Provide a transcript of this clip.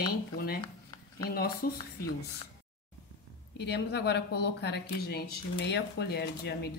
Tempo, né, em nossos fios. Iremos agora colocar aqui, gente, meia colher de amido.